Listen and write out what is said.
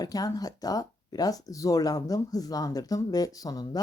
Hatta biraz zorlandım, hızlandırdım ve sonunda.